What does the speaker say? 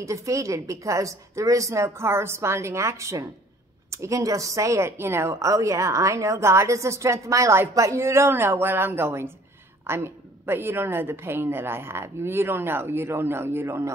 Defeated because there is no corresponding action. You can just say it, you know, oh yeah, I know God is the strength of my life, but you don't know what I'm going through. I mean, but you don't know the pain that I have. You don't know, you don't know, you don't know.